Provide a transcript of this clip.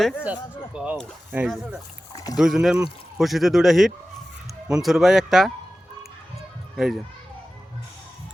এই যে দুইজনের বসিতে দুটা হিট, মনসুর ভাই একটা। এই যে।